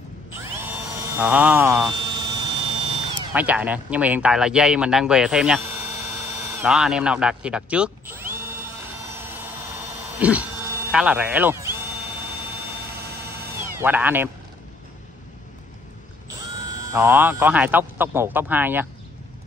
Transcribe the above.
Đó, máy chạy nè, nhưng mà hiện tại là dây mình đang về thêm nha. Đó, anh em nào đặt thì đặt trước. Khá là rẻ luôn. Quá đã anh em. Đó, có hai tốc, tốc 1, tốc 2 nha.